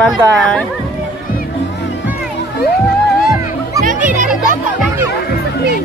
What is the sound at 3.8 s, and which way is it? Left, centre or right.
Music, right.